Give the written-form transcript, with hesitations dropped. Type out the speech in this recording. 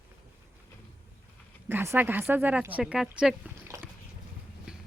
घासा घासा जरा चकाचक.